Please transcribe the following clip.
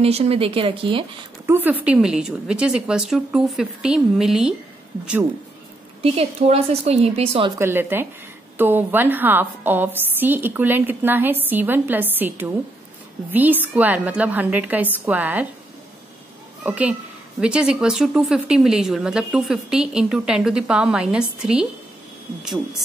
में देके रखी है 250 milli joule, which is equals to 250 milli joule. ठीक है, थोड़ा सा इसको यहीं पे सॉल्व कर लेते हैं। तो 1/2 of C equivalent कितना है, C1 plus C2, V square मतलब 100 का square, okay, which is equals to 250 milli joule, मतलब 250 into 10 to the power -3 joules.